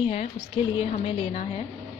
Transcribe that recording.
है उसके लिए हमें लेना है।